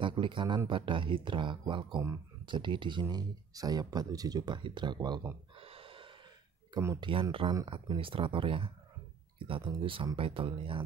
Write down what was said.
Kita klik kanan pada Hydra Qualcomm. Jadi di sini saya buat uji coba Hydra Qualcomm. Kemudian run administrator ya. Kita tunggu sampai toolnya.